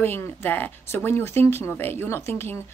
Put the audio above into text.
there. So when you're thinking of it, you're not thinking,